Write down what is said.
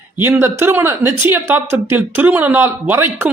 இந்த திருமண நிச்சயதார்த்தத்தில் திருமண நாள் வரைக்கும்.